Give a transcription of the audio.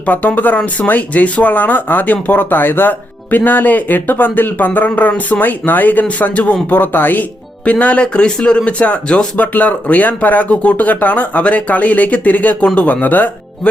19 റൺസുമായി ജയ്സ്വാളാണ് ആദ്യം പുറത്തായത്. പിന്നാലെ 8 പന്തിൽ 12 റൺസുമായി നായകൻ സഞ്ജുവും പുറത്തായി. പിന്നാലെ ക്രീസിലൊരുമിച്ച ജോസ് ബട്ട്ലർ, റിയാൻ പരാഗ് കൂട്ടുകെട്ടാണ് അവരെ കളിയിലേക്ക് തിരികെ കൊണ്ടുവന്നത്.